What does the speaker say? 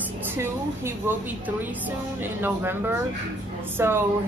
2. He will be 3 soon in November. So